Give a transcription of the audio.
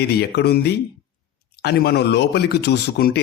ఇది ఎక్కడుంది అని మనం లోపలికి చూసుకుంటే.